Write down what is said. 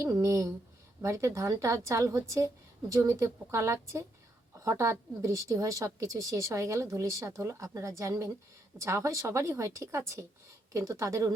নেই। বাড়িতে ধানটা চাল হচ্ছে, জমিতে পোকা লাগছে, হঠাৎ বৃষ্টি হয়, সব কিছু শেষ হয়ে গেল, ধূলিসাৎ হলো। আপনারা জানবেন, যা হয় সবারই হয়, ঠিক আছে, কিন্তু তাদের।